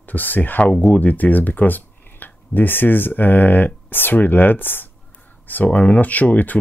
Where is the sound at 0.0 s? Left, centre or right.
Left.